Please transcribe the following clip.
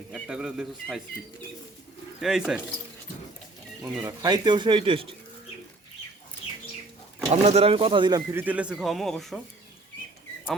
একটা করে লেচুর সাইজ কি, এই সাইজ বন্ধুরা, খাইতেও সেই টেস্ট। আপনাদের আমি কথা দিলাম ফ্রিতে লেচু খাওয়াবো অবশ্য।